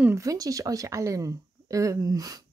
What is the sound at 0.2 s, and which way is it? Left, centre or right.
Speech, right.